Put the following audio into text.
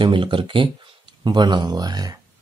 मिलकर के बना हुआ है।